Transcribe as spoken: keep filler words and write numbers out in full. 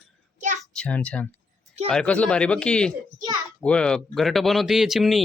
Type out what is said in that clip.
छान छान. अरे, कसलं भारी बघ की. घरट बनवती चिमणी.